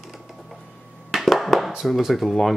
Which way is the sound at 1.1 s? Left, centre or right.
Centre.